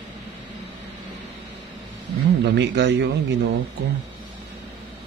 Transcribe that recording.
Lami kayo ang Ginoo ko.